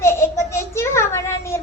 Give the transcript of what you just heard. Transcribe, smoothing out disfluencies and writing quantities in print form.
एकतेची भावना.